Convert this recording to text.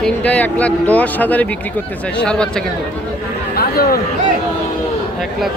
তিনটায় 1,10,000-এ বিক্রি করতে চাই, সার বাচ্চা কিন্তু 1 লাখ।